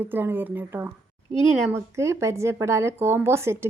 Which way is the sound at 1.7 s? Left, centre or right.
Right.